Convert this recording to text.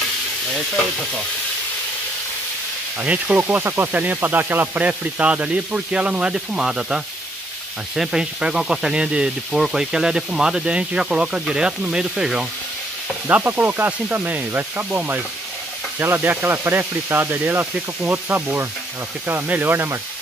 É isso aí, pessoal. A gente colocou essa costelinha pra dar aquela pré-fritada ali, porque ela não é defumada, tá? Mas sempre a gente pega uma costelinha de porco aí que ela é defumada, daí a gente já coloca direto no meio do feijão. Dá pra colocar assim também, vai ficar bom, mas se ela der aquela pré-fritada ali, ela fica com outro sabor. Ela fica melhor, né, Márcio?